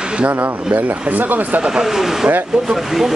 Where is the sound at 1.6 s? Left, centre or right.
Centre.